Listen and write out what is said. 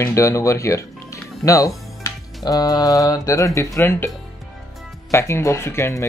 Been done over here. Now there are different packing box you can make.